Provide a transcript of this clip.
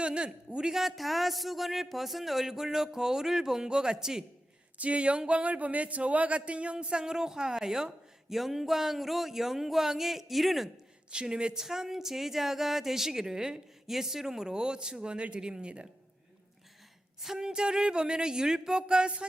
우리가 다 수건을 벗은 얼굴로 거울을 본 것 같이 주의 영광을 보며 저와 같은 형상으로 화하여 영광으로 영광에 이르는 주님의 참 제자가 되시기를 예수 이름으로 축원을 드립니다. 3절을 보면 율법과